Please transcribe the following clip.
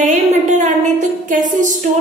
नए मटर आने तक कैसे स्टोर।